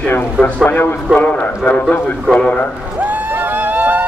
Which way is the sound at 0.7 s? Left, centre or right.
Left.